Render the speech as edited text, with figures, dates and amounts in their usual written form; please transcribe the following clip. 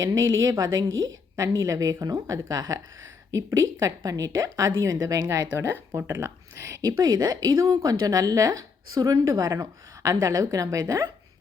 எண்ணெயிலேயே வதங்கி தண்ணியில் வேகணும். அதுக்காக இப்படி கட் பண்ணிவிட்டு அதையும் இந்த வெங்காயத்தோட போட்டுடலாம். இப்போ இதுவும் கொஞ்சம் நல்லா சுருண்டு வரணும். அந்த அளவுக்கு நம்ம இதை